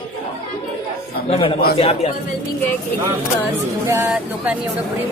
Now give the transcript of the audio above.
Madam, आप overwhelming आहे की खूप एवढ्या लोकांनी एवढं प्रेम.